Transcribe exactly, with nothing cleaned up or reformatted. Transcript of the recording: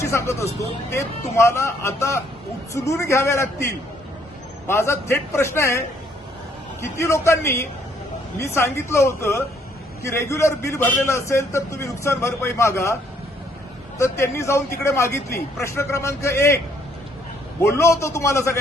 सांगत असतो, ते तुम्हाला आता उचलून घ्याव्या लागतील. माझा थेट प्रश्न आहे, किती लोकांनी मी सांगितलं होतं की रेग्युलर बिल भरलेलं असेल तर तुम्ही नुकसान भरपाई मागा, तर त्यांनी जाऊन तिकडे मागितली. प्रश्न क्रमांक एक, बोललो होतो तुम्हाला सगळ्या.